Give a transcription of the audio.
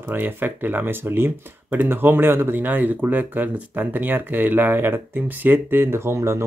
அப்புறம் எஃபெக்ட் எல்லாமே சொல்லி. பட் இந்த ஹோம்லேயே வந்து பார்த்திங்கன்னா இதுக்குள்ளே இருக்க இந்த தனித்தனியாக இருக்க எல்லா இடத்தையும் சேர்த்து இந்த ஹோமில் வந்து.